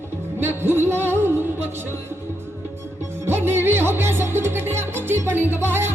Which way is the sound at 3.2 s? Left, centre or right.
Right.